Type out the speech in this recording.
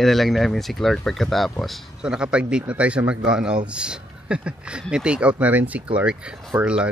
Na lang namin si Clark pagkatapos. So nakapag-date na tayo sa McDonald's. May take out na rin si Clark for lunch.